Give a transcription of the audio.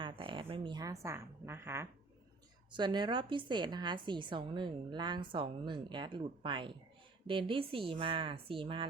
แต่แอดไม่มี 53 นะคะ ส่วนในรอบพิเศษนะคะ 421 ล่าง 21 แอดหลุดไป เด่นที่ 4 มา 4 มา